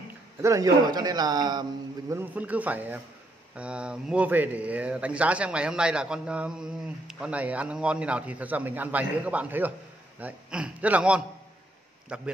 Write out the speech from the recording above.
Rất là nhiều rồi, cho nên là mình vẫn cứ phải mua về để đánh giá xem ngày hôm nay là con này ăn ngon như nào. Thì thật ra mình ăn vài miếng các bạn thấy rồi. Đấy, rất là ngon. Đặc biệt.